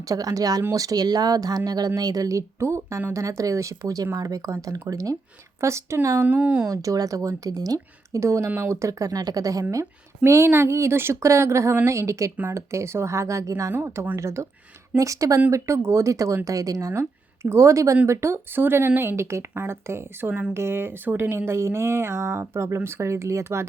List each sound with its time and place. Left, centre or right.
0.0 s speech: right
5.5 s speech: right
6.2 s speech: right
6.7 s speech: right
8.2 s speech: right
10.2 s speech: right
13.7 s speech: right